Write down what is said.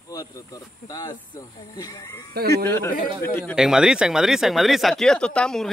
Otro tortazo. En Madrid, en Madrid, en Madrid, aquí esto estamos.